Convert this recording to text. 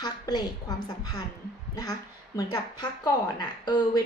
พักเบรกความสัมพันธ์นะคะ เหมือนกับพักก่อนอะเออเว้น